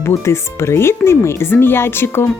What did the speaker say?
Бути спритними з м'ячиком.